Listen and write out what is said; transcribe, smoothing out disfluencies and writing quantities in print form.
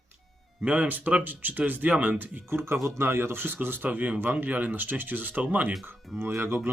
Miałem sprawdzić, czy to jest diament i kurka wodna, ja to wszystko zostawiłem w Anglii, ale na szczęście został maniek. No jak oglądam.